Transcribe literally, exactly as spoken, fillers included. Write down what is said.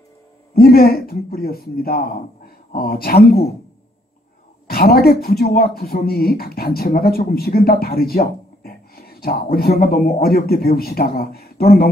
님의 등불이었습니다. 어, 장구, 가락의 구조와 구성이 각 단체마다 조금씩은 다 다르죠. 네. 자, 어디선가 너무 어렵게 배우시다가 또는 너무